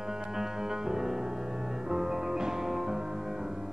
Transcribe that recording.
(no speech)